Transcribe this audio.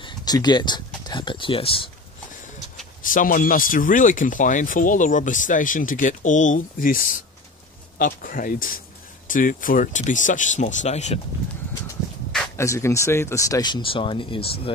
To get tap it, yes. Someone must have really complained for Wallarobba Station to get all this upgrades for it to be such a small station. As you can see, the station sign is there.